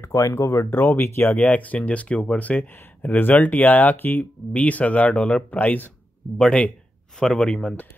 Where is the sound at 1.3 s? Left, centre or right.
Centre.